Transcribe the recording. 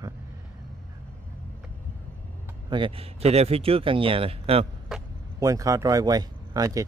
Ok, thì đây phía trước căn nhà này, không? One car driveway. Chị.